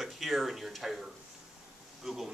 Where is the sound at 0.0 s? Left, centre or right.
Centre.